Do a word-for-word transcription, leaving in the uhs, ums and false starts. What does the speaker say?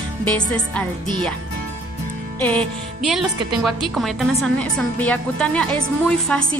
veces al día. Eh, bien, los que tengo aquí, como ya te mencioné, son vía cutánea. Es muy fácil.